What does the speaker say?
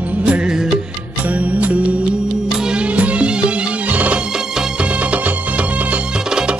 കണ്ടു.